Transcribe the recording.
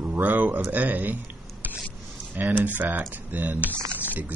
Row of A, and in fact then